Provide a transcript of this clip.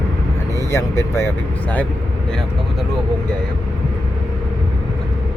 อันนี้ยังเป็นไฟกระพริบซ้ายนี่ครับพระพุทธรูปองค์ใหญ่ครับ